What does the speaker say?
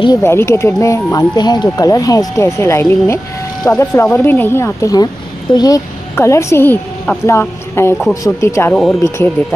ये वेरीगेटेड में मानते हैं, जो कलर हैं इसके ऐसे लाइनिंग में, तो अगर फ्लावर भी नहीं आते हैं तो ये कलर से ही अपना खूबसूरती चारों ओर बिखेर देता।